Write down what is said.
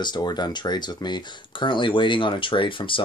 Or done trades with me. I'm currently waiting on a trade from